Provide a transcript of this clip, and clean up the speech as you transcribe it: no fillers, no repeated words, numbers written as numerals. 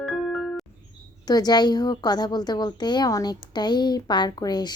তো যাই হোক, কথা বলতে বলতে অনেকটাই পার করে।